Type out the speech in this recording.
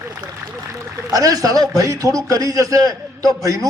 અરે સાલો, ભાઈ થોડું કરી જશે તો ભાઈનું.